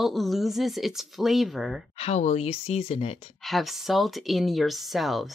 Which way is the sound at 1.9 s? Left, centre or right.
Left.